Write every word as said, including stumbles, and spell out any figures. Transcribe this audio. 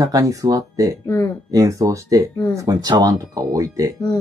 中に座ってうん。演奏して、うんそこに茶碗とかを置いて、うん。